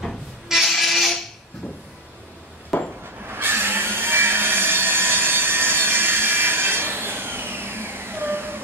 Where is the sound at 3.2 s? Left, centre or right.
Right.